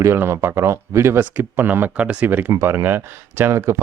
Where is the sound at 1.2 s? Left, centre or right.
Right.